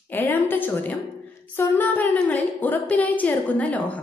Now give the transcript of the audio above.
ഏഴാമത്തെ ചോദ്യം, സ്വർണ്ണാഭരണങ്ങളിൽ ഉറപ്പിനായി ചേർക്കുന്ന ലോഹം?